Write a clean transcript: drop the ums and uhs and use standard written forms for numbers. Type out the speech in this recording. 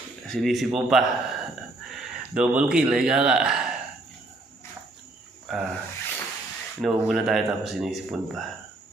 Sinisipon pa. Double kill, eh, kaka. Ah, inuubo na tayo tapos sinisipon pa.